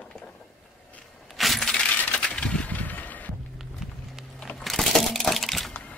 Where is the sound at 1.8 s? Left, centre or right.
Left.